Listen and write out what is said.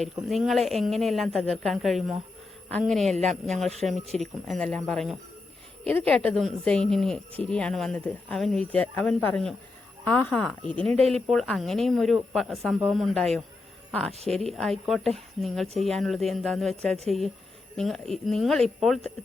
നിങ്ങളെ എങ്ങനെയെല്ലാം തകർക്കാൻ കഴിയുമോ അങ്ങനെയെല്ലാം ഞങ്ങൾ ശ്രമിച്ചിരിക്കും എന്നെല്ലാം പറഞ്ഞു. ഇത് കേട്ടതും സൈനിന് ചിരിയാണ് വന്നത്. അവൻ പറഞ്ഞു, ആഹാ, ഇതിനിടയിൽ ഇപ്പോൾ അങ്ങനെയും ഒരു സംഭവമുണ്ടായോ? ആ ശരി, ആയിക്കോട്ടെ, നിങ്ങൾ ചെയ്യാനുള്ളത് എന്താന്ന് വെച്ചാൽ ചെയ്യ്. നിങ്ങൾ ഇപ്പോൾ